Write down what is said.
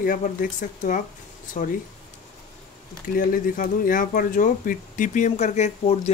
यहाँ पर देख सकते हो आप, सॉरी क्लियरली दिखा दूँ, यहाँ पर जो TPM करके एक पोर्ट दिया।